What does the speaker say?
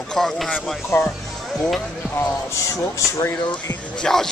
Cars car, Gordon, Schrader, Josh.